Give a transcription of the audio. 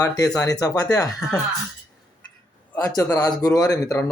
ठेचा आणि चपात्या. अच्छा, तर आज गुरुवार आहे मित्रांनो.